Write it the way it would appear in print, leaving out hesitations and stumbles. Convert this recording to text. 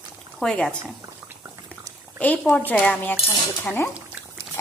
হয়ে গেছে। এই পর্যায়ে আমি এখন এখানে